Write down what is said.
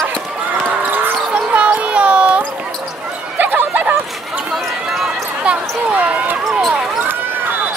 真包一哦！再投再投，挡住了，投不了。